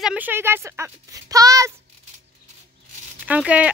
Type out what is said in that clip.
I'm going to show you guys. Pause. Okay.